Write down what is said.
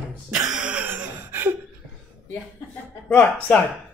Yeah. Right, so.